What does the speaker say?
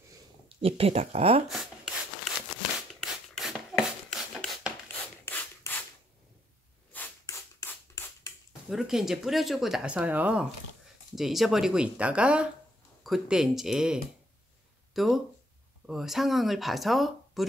잎에다가 이렇게 이제 뿌려주고 나서요. 이제 잊어버리고 있다가 그때 이제 또 상황을 봐서 물을.